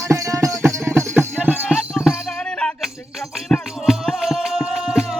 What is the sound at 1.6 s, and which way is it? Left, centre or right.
Music, centre.